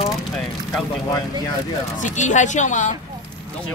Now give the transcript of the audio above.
哎，工厂的。是机械厂吗？